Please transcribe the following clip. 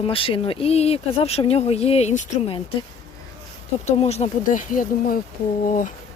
Машину і казав, що в нього є інструменти. Тобто можна буде, я думаю, по.